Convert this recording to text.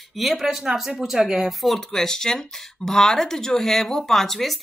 ये प्रश्न आपसे पूछा गया है। फोर्थ क्वेश्चन, भारत जो है वो पांचवें।